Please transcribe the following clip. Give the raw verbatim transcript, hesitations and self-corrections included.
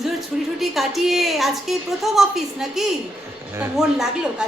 পুজোর ছুটি টুটি কাটিয়ে আজকে প্রথম অফিস নাকি? তা মন লাগলো?